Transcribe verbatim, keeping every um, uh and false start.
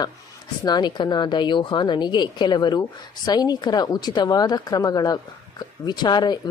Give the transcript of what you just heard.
ಸ್ನಾನಿಕನಾದ ಯೋಹಾನನಿಗೆ ಕೆಲವರು ಸೈನಿಕರ ಉಚಿತವಾದ ಕ್ರಮಗಳ ವಿಚಾರ.